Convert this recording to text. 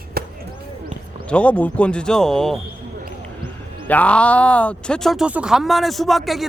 저거 못 건지죠. 야, 최철 토스 간만에 수박 깨기.